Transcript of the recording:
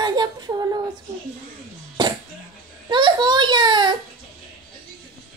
Ya, por favor, no hagas joya. ¡No hagas joya!